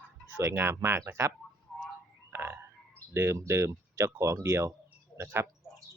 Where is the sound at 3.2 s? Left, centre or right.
Right.